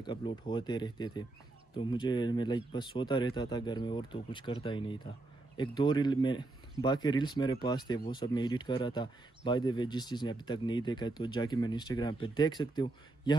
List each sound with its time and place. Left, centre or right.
0.0 s speech: centre